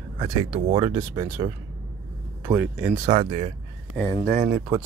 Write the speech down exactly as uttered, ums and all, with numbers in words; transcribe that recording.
I take the water dispenser, put it inside there, and then it puts